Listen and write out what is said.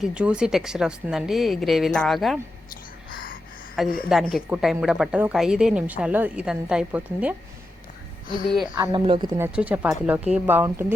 Juicy texture వస్తుందండి gravy లాగా. అది దానికి ఎక్కువ టైం కూడా పట్టదు, ఒక 5 నిమిషాల్లో ఇదంతా అయిపోతుంది. ఇది అన్నంలోకి తినచ్చు, చపాతీలోకి బాగుంటుంది.